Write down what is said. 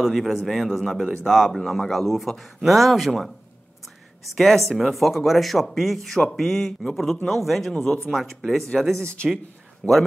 Livre as vendas na B2W, na Magalu. Fala, não, Gilmar, esquece, meu foco agora é Shopee, Shopee. Meu produto não vende nos outros marketplaces, já desisti. Agora